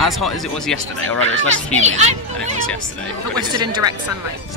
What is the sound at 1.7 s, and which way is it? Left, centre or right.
Speech, right.